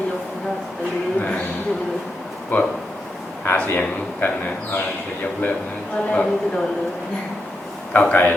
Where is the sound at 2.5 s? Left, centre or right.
Left.